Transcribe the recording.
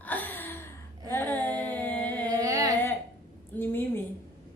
Ni mimi.